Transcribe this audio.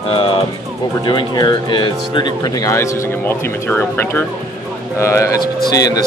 What we're doing here is 3D printing eyes using a multi-material printer. As you can see in this